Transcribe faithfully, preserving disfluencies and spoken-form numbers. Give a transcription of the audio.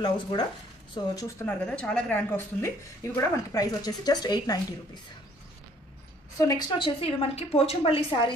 Blouse కూడా. So చూస్తున్నారు కదా, చాలా గ్రాండ్గా వస్తుంది. ఇవి కూడా మనకి ప్రైస్ వచ్చేసి just eight ninety rupees. So next వచ్చేసి ఇవి మనకి పోచంపల్లి శారీ.